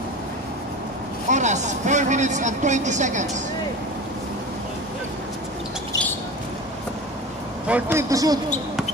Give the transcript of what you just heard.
Oras, 4 minutes and 20 seconds. 14 to shoot.